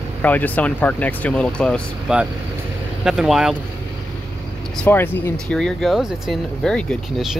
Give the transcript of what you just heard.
Probably just someone parked next to him a little close, but nothing wild. As far as the interior goes, it's in very good condition.